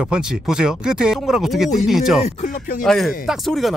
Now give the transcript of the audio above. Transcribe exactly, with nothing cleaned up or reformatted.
펀치 보세요. 끝에 동그란 거 두 개 띵띵 있죠? 클럽형이네. 아예 딱 소리가 나.